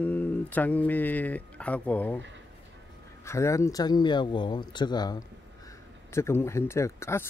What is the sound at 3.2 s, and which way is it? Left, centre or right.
Speech, centre.